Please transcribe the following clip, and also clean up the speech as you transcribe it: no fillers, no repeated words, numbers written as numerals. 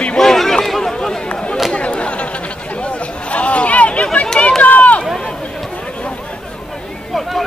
¡Bien, bien, Panchito!